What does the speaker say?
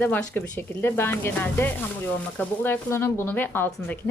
Başka bir şekilde. Ben genelde hamur yoğurma kabı olarak kullanıyorum bunu ve altındakini.